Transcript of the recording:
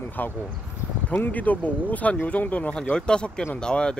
가고, 경기도 뭐 오산 요 정도는 한 15개는 나와야.